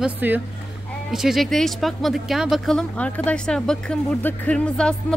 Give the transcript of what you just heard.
Suyu. İçeceklere hiç bakmadık. Gel bakalım arkadaşlar, bakın burada kırmızı aslında.